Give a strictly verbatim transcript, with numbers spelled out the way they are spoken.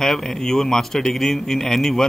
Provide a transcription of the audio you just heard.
Have your master degree in any one.